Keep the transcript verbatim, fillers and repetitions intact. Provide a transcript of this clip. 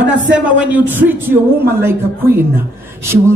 Wanasema when you treat your woman like a queen, she will.